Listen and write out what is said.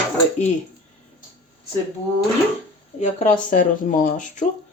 і цибулі. Якраз все розмащу.